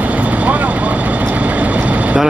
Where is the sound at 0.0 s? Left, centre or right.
Right.